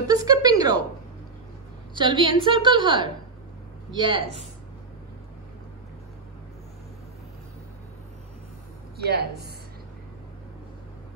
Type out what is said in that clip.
The skipping rope. Shall we encircle her? Yes. Yes.